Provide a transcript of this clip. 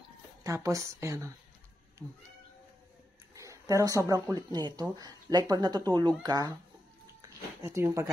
Tapos, ayan o. Pero sobrang kulit nito. Like, pag natutulog ka, ito yung pagkain.